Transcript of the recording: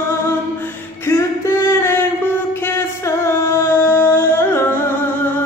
그땐 행복했어.